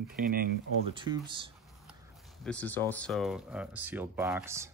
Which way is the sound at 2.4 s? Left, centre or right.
Centre.